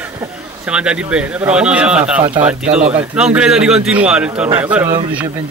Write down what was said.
Siamo andati bene, però non credo di continuare il torneo. Però.